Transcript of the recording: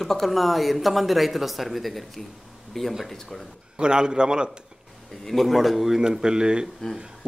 చుట్టుపక్కల ఉన్న ఎంతమంది రైతులు వస్తారు మీ దగ్గరికి బియ్యం పట్టించుకోవడానికి? ఒక 4 గ్రామాలు వస్తాయి. మురమడుగు, ఇందనపల్లి,